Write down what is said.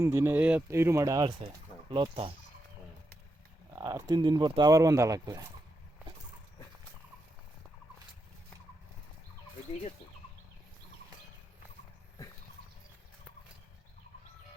দিনে এই রুমাটা আসছে লতা, আর 3 দিন পর তো আবার বান্ধা লাগবে। এদিকে তো।